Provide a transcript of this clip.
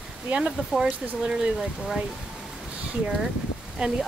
The end of the forest is literally like right here, and the